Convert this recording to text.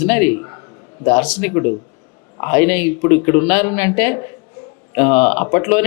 Visionary, దార్శనికుడు. ఆయన ఇప్పుడు ఇక్కడ ఉన్నారని అంటే అప్పట్లోనే.